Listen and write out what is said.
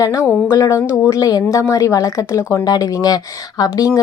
இல்லைன்னா உங்களோட வந்து ஊரில் எந்த மாதிரி வழக்கத்தில் கொண்டாடுவீங்க அப்படிங்கிற.